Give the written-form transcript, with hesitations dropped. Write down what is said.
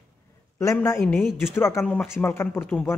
Lemna ini justru akan memaksimalkan pertumbuhan